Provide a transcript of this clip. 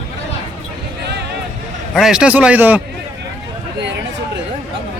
ಅಣ್ಣ, ಎಷ್ಟನೇ ಸೂಲ ಇದು? ಇದು ಎರಡನೇ ಸುಲ್ರಿ ಇದು.